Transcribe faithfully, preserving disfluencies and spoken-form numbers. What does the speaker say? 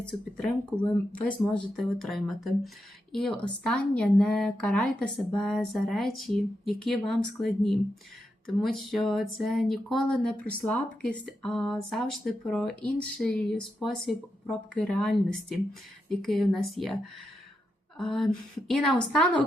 Цю підтримку ви, ви зможете отримати. І останнє, не карайте себе за речі, які вам складні, тому що це ніколи не про слабкість, а завжди про інший спосіб обробки реальності, який у нас є. І наостанок.